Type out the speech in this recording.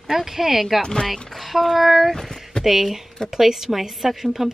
Okay, I got my car. They replaced my suction pump.